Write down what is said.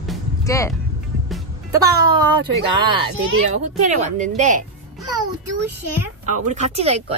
Good. 따다! 저희가 드디어 호텔에 왔는데 엄마, do we share? 어, 우리 같이 잘 거야.